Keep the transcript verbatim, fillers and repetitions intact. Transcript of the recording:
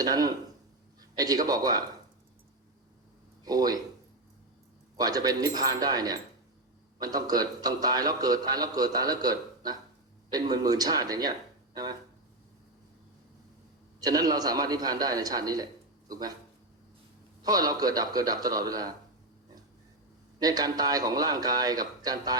ฉะนั้น ไอ้ที่เขาบอกว่า โอ้ย กว่าจะเป็นนิพพานได้เนี่ย มันต้องเกิดต้องตายแล้วเกิดตายแล้วเกิดตายแล้วเกิดนะเป็นหมื่นหมื่นชาติอย่างเงี้ยใช่ไหม ฉะนั้นเราสามารถนิพพานได้ในชาตินี้แหละถูกไหม เพราะเราเกิดดับเกิดดับตลอดเวลา ในการตายของร่างกายกับการตาย